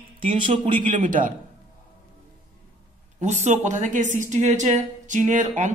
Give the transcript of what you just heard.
320 kilometre. উৎস কোথা থেকে সৃষ্টি হয়েছে? চীনের।